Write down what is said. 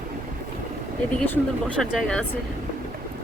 এদিকে সুন্দর বসার জায়গা আছে।